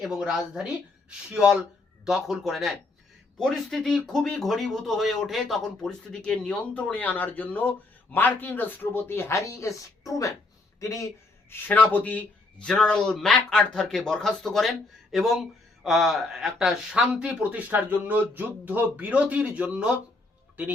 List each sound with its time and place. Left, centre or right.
0.0 s a woman's voice: centre; by 11.1 s left
11.5 s speech: left
12.6 s speech: centre
17.1 s speech: centre